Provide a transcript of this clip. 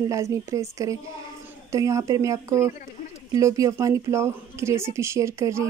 लाजमी प्रेस करें। तो यहाँ पर मैं आपको लोबी अफ़गानी पुलाव की रेसिपी शेयर कर रही।